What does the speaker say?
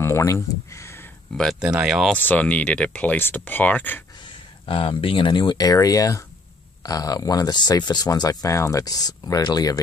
Morning. But then I also needed a place to park. Being in a new area, one of the safest ones I found that's readily available.